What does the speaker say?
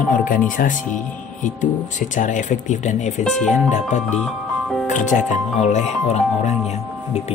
Organisasi itu secara efektif dan efisien dapat dikerjakan oleh orang-orang yang dipimpin.